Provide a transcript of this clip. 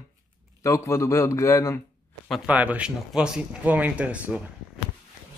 Толкова добре отгледан. Ма това е брашно, какво ме интересува?